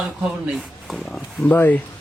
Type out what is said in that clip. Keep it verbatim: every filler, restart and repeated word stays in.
খবর নেই। ভাই।